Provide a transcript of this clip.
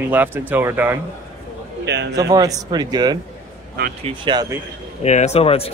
Left until we're done. Yeah, so far it's pretty good. Not too shabby. Yeah, so far it's